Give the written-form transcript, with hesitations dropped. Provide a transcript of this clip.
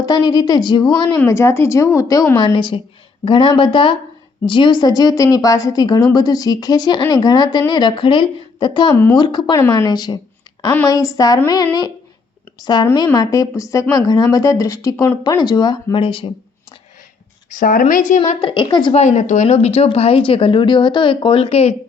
પોતાની રીતે જીવવું અને મજાથી જીવવું તેવું માને છે. ઘણા બધા જીવ સજીવ તેની પાસેથી ઘણું બધું શીખે છે અને ઘણા તેને રખડેલ તથા મૂર્ખ પણ માને છે. આમ અહીં સારમેય અને સારમેય માટે પુસ્તકમાં ઘણા બધા દૃષ્ટિકોણ પણ જોવા મળે છે. સારમેય જે માત્ર એક જ ભાઈ નહોતો, એનો બીજો ભાઈ જે ગલુડિયો હતો એ કોલકે.